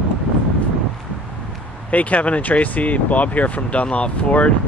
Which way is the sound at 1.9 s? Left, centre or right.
Left.